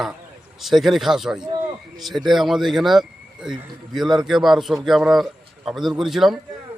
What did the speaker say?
সেখানে খাস হয়। সেটাই আমাদের এখানে এই বিএলআরকে বা আর সবকে আমরা আবেদন করেছিলাম।